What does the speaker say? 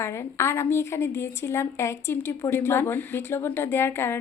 পারেন। আর আমি এখানে দিয়েছিলাম 1 চিমটি পরিমাণ বিট লবণটা দেওয়ার কারণে।